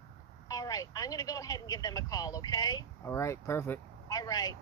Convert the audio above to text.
All right, I'm going to go ahead and give them a call, okay? All right, perfect. All right.